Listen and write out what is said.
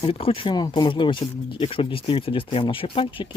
Відкручуємо, по можливості, якщо дістаються, дістаємо наші пальчики.